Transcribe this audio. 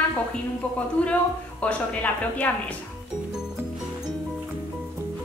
cojín un poco duro o sobre la propia mesa.